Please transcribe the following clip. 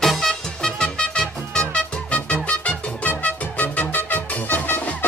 (no speech)